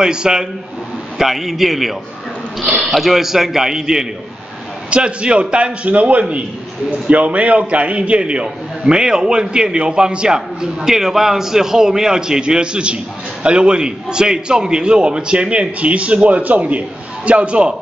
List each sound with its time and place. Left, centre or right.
0.0 s a man's voice: centre
4.9 s a man's voice: right